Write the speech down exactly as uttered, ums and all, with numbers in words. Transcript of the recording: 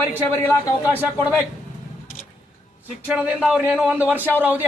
ಪರೀಕ್ಷೆ ಬರೀಲಾಕ ಅವಕಾಶ ಕೊಡ್ಬೇಕು. ಶಿಕ್ಷಣದಿಂದ ಅವ್ರೇನೋ ಒಂದು ವರ್ಷ ಅವ್ರ ಅವಧಿ.